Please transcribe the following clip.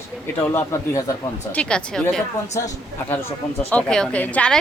এটা হলো আপনার 2050। ঠিক আছে, ওকে। 2050, 1850 টাকা। ওকে, যারা।